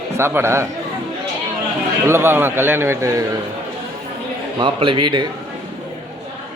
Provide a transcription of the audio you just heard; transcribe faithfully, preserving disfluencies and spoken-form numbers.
சாப்பாடா? உள்ளே பார்க்கலாம். கல்யாண வீட்டு மாப்பிள்ளை வீடு.